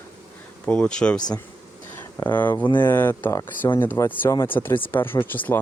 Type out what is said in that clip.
Получився. Вони так, сьогодні 27, це 31 числа.